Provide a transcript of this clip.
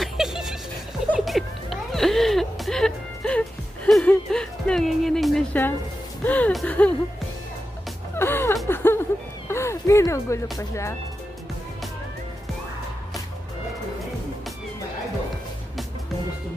Nanginginig na siya. Ginugulo pa siya.